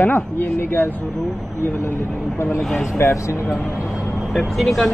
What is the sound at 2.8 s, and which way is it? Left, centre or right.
Speech, left.